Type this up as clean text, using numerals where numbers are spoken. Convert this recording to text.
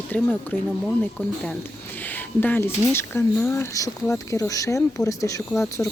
Підтримує україномовний контент. Далі знижка на шоколадки Рошен, пористий шоколад.